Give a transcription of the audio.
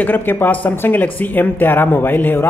अगर आपके पास Samsung Galaxy M13 mobile है और